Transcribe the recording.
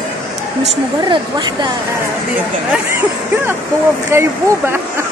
مش مجرد واحدة هو في غيبوبة.